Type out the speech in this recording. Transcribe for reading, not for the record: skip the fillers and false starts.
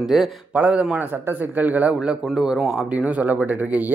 பலவிதமான சட்ட சிக்கல்களை உள்ளே கொண்டு வரும் அப்படின்னு சொல்லப்பட்டுருக்கு.